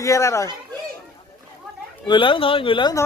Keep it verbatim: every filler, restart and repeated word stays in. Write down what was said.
Ra rồi. Người lớn thôi, người lớn thôi.